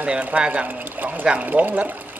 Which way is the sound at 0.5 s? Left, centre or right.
Right.